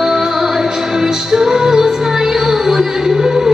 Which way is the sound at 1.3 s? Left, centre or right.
Centre.